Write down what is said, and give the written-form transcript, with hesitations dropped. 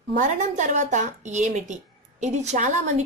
మరణం తర్వాత ఏమిటి? ఇది చాలా మంది.